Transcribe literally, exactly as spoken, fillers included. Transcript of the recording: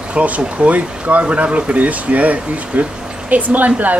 Colossal Koi. Go over and have a look at his. Yeah, he's good. It's mind-blowing.